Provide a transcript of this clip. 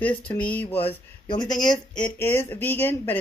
This to me was, the only thing is, it is vegan, but